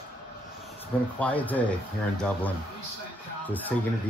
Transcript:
It's been a quiet day here in Dublin. Just taking it